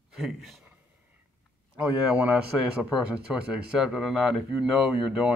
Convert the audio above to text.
Peace. Oh yeah, when I say it's a person's choice to accept it or not, if you know you're doing